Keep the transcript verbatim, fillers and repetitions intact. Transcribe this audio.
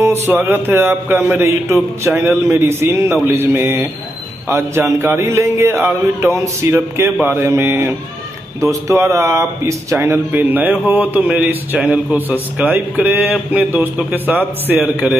स्वागत है आपका मेरे YouTube channel medicine knowledge में। आज जानकारी लेंगे आरवीटोन सिरप के बारे में। दोस्तों, अगर आप इस चैनल पे नए हो तो मेरे इस चैनल को सब्सक्राइब करें, अपने दोस्तों के साथ शेयर करें।